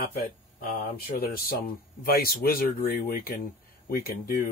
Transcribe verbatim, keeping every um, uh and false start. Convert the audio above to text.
It. Uh, I'm sure there's some vice wizardry we can we can do.